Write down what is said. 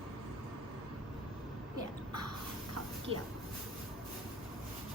เนี่ยข้าวเกรียบ